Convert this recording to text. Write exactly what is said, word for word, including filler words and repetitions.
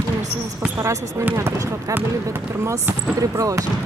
Nes pastarąsias laimėjot prieš Lietkabelį, bet pirmas stipriai pralošėt.